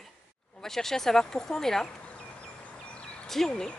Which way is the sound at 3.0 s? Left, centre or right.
Left.